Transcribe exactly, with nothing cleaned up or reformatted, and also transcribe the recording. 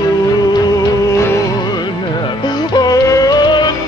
Oh,